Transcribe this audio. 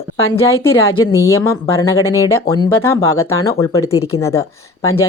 പഞ്ചായത്തി രാജ് നിയമം ഭരണഘടനയുടെ 9-ാം ഭാഗത്താണ് ഉൾപ്പെടുത്തിയിരിക്കുന്നത്.